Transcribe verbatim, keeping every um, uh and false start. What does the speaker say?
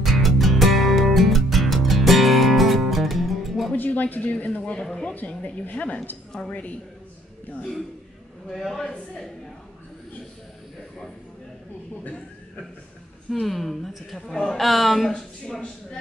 What would you like to do in the world of quilting that you haven't already done? Hmm, that's a tough one. Um,